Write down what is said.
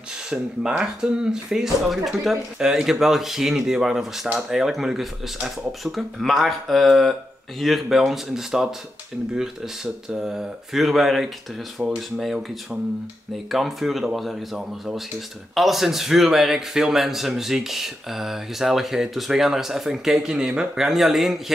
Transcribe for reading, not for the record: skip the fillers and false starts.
Sint Maartenfeest, als ik het goed heb. Ik heb wel geen idee waar dat voor staat eigenlijk, moet ik eens even opzoeken. Maar hier bij ons in de stad, in de buurt, is het vuurwerk. Er is volgens mij ook iets van... Nee, kampvuur, dat was ergens anders, dat was gisteren. Alleszins vuurwerk, veel mensen, muziek, gezelligheid. Dus wij gaan er eens even een kijkje nemen. We gaan niet alleen.